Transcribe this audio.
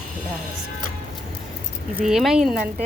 ఇది ఏమైందంటే.